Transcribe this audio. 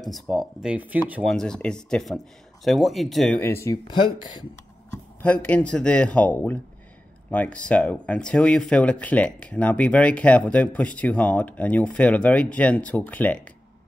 Openspot. The future ones is different. So what you do is you poke into the hole like so until you feel a click. Now be very careful, don't push too hard, and you'll feel a very gentle click.